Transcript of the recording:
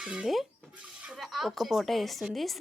ఒక్క పూట వేస్తుంది.